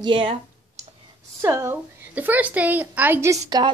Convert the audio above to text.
Yeah. So, the first thing, I just got